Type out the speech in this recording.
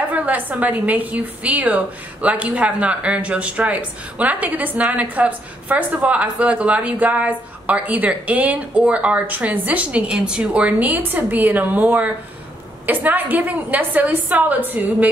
Ever let somebody make you feel like you have not earned your stripes. When I think of this Nine of Cups, first of all, I feel like a lot of you guys are either in or are transitioning into or need to be in a more, it's not giving necessarily solitude.